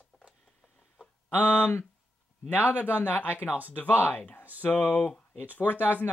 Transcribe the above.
Now that I've done that, I can also divide. So it's 4,000.